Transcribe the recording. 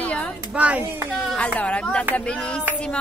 Vai! Allora, è andata benissimo.